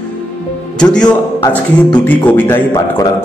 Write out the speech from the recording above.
যদিও আজকে দুটি কবিতাই পাঠ করার।